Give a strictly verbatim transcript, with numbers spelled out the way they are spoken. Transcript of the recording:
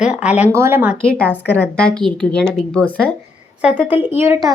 അലങ്കോലമാക്കി task റദ്ദാക്കിയിരിക്കുകയാണ് big boss. സത്യത്തിൽ ഈ ഒരു.